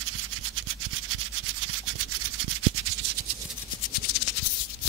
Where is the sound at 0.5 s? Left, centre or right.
Right.